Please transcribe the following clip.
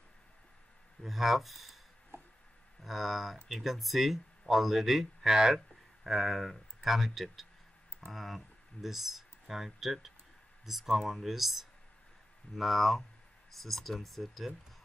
You have you can see already here connected, this connected, this command is now systemctl.